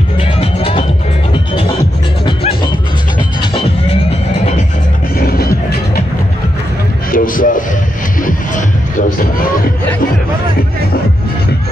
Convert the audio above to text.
Don't stop. Don't stop.